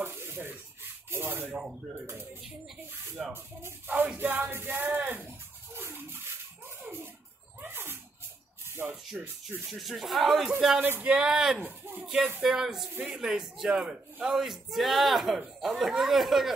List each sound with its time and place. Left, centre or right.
0.0 s a sound: right
1.1 s music: right
1.5 s speech: centre
3.2 s a man's voice: centre
3.6 s music: right
6.8 s a sound: right
7.6 s music: right
8.8 s a man's voice: centre
10.8 s speech: right
11.6 s music: right
12.4 s a man's voice: centre